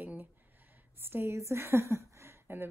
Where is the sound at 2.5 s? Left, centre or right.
Right.